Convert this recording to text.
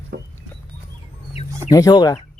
ไหนโชคล่ะ